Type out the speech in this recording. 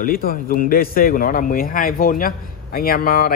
Lít thôi, dùng DC của nó là 12V nhá. Anh em.